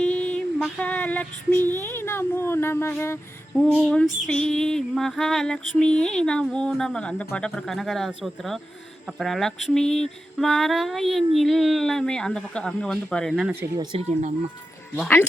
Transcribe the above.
மகாலட்சுமியே நமோ நமக, ஓம் ஸ்ரீ மகாலட்சுமியே நமோ நமக. அந்த பாட்டு. அப்புறம் கனகரா சூத்திரம். அப்புறம் லக்ஷ்மி வாராயன் இல்லமே. அந்த பக்கம் அங்கே வந்து பாரு என்னென்ன செடி வச்சுருக்கேன் அம்மா. வா.